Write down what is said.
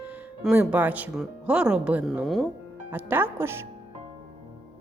Ми бачимо горобину, а також